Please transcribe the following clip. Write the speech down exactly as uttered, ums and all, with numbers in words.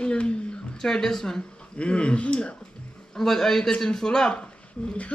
Try this one. Mm. But are you getting full up?